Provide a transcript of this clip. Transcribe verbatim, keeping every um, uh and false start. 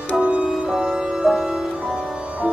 (no speech)